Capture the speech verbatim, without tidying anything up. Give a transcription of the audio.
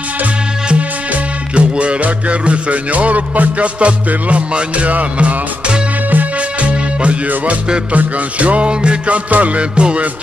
Que güera que ruiseñor pa' cantarte en la mañana, pa' llevarte esta canción y cantarla en tu ventana.